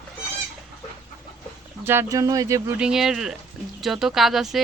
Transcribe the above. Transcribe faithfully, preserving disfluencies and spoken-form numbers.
যার জন্য এই যে ব্রুডিংয়ের যত কাজ আছে।